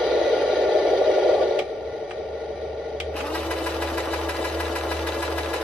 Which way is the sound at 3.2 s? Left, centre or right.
Centre.